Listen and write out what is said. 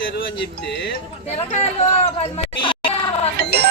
అని చెప్తే. పిల్లకాయలు 10 మంది.